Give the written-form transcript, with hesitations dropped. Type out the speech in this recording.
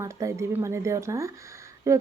ಮಾಡ್ತಾಯಿದ್ದೀವಿ ಮನೆ ದೇವ್ರನ್ನ. ಇವತ್ತು.